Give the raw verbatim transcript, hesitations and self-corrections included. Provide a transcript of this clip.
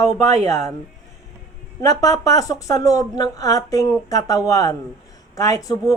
Kababayan, napapasok sa loob ng ating katawan. Kahit subukan.